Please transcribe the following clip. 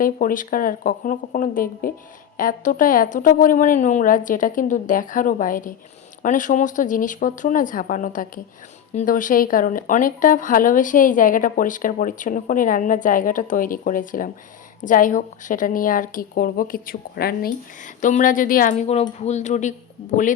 পরিষ্কার, আর কখনো কখনো দেখবে এতটা এতটা পরিমাণে নোংরা যেটা কিন্তু দেখারও বাইরে, মানে সমস্ত জিনিসপত্র না ঝাঁপানো থাকে। তো সেই কারণে অনেকটা ভালোবেসে এই জায়গাটা পরিষ্কার পরিচ্ছন্ন করে রান্নার জায়গাটা তৈরি করেছিলাম। যাই হোক, সেটা নিয়ে আর কি করব, কিচ্ছু করার নেই। তোমরা যদি আমি কোনো ভুল ত্রুটি বলে